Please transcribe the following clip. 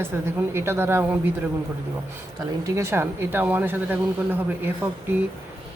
আছে, দেখুন, এটা দ্বারা এখন ভিতরে গুণ করে দিব। তাহলে ইন্টিগ্রেশন এটা ওয়ানের সাথে এটা গুণ করলে হবে এফ অফ টি।